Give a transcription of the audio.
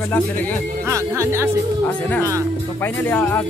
Last रहेगा? हाँ, हाँ, आसे। आसे ना? हाँ। तो फाइनली आज।